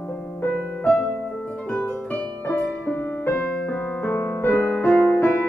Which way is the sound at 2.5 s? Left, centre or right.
Left.